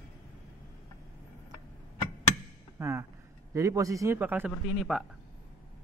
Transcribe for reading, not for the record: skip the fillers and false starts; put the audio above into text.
Nah, jadi posisinya bakal seperti ini, Pak.